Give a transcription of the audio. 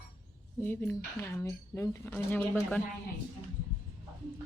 นี่เป็นงามเลยเดี๋ยวเอาย่างไปเบิ่งก่อน